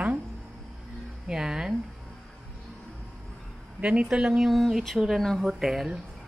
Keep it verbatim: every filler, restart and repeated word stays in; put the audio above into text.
Yan. Ganito lang yung itsura ng hotel.